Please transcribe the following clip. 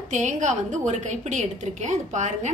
தேங்காய் வந்து ஒரு கைப்பிடி எடுத்திருக்கேன். அது பாருங்க.